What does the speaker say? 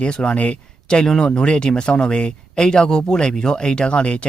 တယ်ဆိုတာနဲ့ကြိုက်လွန်းလို့နိုးတဲ့အထိမစောင့်တော့ပဲအယ်ဒီတာကိုပို့လိုက်ပြီးတော့အယ်ဒီတာကလည်းကြိုက်။